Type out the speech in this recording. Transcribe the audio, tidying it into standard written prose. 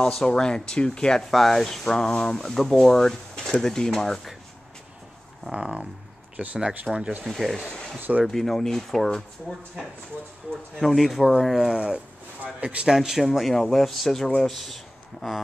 Also ran two Cat 5s from the board to the demarc. Just an extra one, just in case. So there'd be no need for 4/10. What's 4/10? No need for extension, you know, lifts, scissor lifts.